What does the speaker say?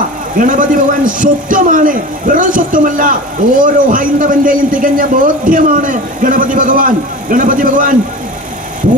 ഗണപതി ഭഗവാൻ സ്വത്വമാണ്, വെറും സ്വത്വമല്ല, ഓരോ ഹൈന്ദവന്റെയും തികഞ്ഞ ബോധ്യമാണ് ഗണപതി ഭഗവാൻ. ഗണപതി ഭഗവാൻ.